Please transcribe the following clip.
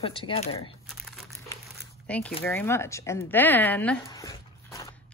Put together. Thank you very much. And then